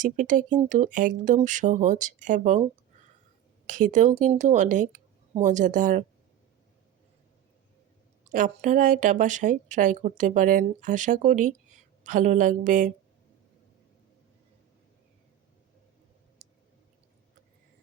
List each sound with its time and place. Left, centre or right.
0.0 s speech: right
3.7 s speech: right
8.3 s speech: right
16.4 s a sound: right